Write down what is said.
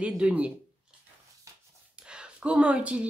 Les deniers. Comment utiliser